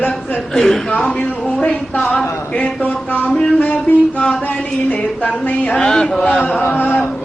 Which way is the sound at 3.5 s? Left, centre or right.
Left.